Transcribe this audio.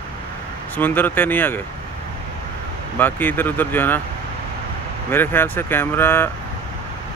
समुंदर ते नहीं हैगे। बाकी इधर उधर जो है ना, मेरे ख्याल से कैमरा।